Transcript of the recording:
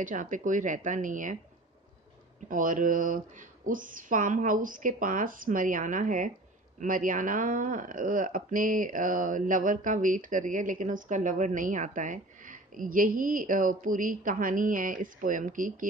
जहाँ पे कोई रहता नहीं है। और उस फार्म हाउस के पास मरियाना है। मरियाना अपने लवर का वेट कर रही है, लेकिन उसका लवर नहीं आता है। यही पूरी कहानी है इस पोएम की कि।